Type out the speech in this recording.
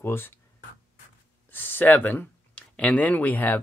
Equals 7. And then we have